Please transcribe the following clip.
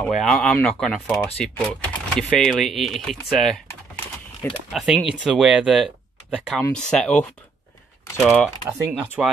Way. I'm not going to force it, but you feel it hits I think it's the way that the cam's set up. So I think that's why.